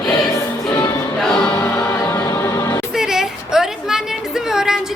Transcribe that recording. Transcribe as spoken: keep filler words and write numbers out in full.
Sizlere öğretmenlerimizin ve öğrencilerimizin